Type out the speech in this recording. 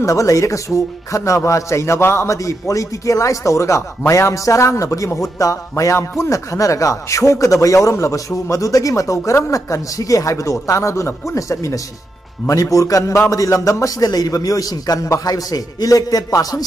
ꯅꯕ ꯂꯩꯔꯒꯁꯨ ꯈꯠꯅꯕ ꯆꯩꯅꯕ ꯑꯃꯗꯤ ꯄꯣꯂꯤꯇꯤꯀꯦꯂꯥꯏꯁ ꯇꯧꯔꯒ ꯃꯌꯥꯝ ꯆꯔꯥꯡꯅꯕꯒꯤ ꯃꯍꯨꯠꯇ ꯃꯌꯥꯝ ꯄꯨꯟꯅ ꯈꯟꯅꯔꯒ ꯁꯣꯛꯀꯗꯕ ꯌꯥꯎꯔꯝꯂꯕꯁꯨ ꯃꯗꯨꯗꯒꯤ ꯃꯇꯧ ꯀꯔꯝꯅ ꯀꯟꯁꯤꯒꯦ ꯍꯥꯏꯕꯗꯣ ꯇꯥꯟꯅꯗꯨꯅ ꯄꯨꯟꯅ ꯆꯠꯃꯤꯟꯅꯁꯤ। ꯃꯅꯤꯄꯨꯔ ꯀꯟꯕ ꯑꯃꯗꯤ ꯂꯝꯗꯝ ꯑꯁꯤꯗ ꯂꯩꯔꯤꯕ ꯃꯤꯑꯣꯏꯁꯤꯡ ꯀꯟꯕ ꯍꯥꯏꯕꯁꯦ ꯏꯂꯦꯛꯇꯦꯗ ꯄꯥꯔꯁꯟ।